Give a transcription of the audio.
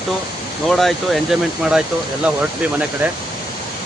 ನೋಡಾಯ್ತು, enjoyment ಮಾಡಾಯ್ತು, ಎಲ್ಲ ಹೊರಟ್ವಿ ಮನೆ ಕಡೆ.